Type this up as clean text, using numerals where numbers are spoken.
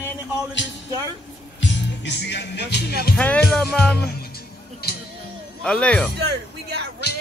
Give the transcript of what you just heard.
All of this dirt. Hey, little mama. Alea. Dirt. We got red.